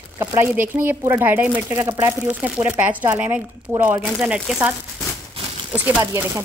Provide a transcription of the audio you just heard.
कपड़ा ये देखें, ये पूरा 2.5-2.5 मीटर का कपड़ा है। फिर उसने पूरे पैच डाले हैं पूरा ऑर्गेन्जा नेट के साथ। उसके बाद ये देखें।